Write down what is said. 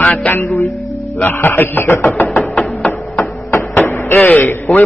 Macan kuwi. Lah iya. Kowe.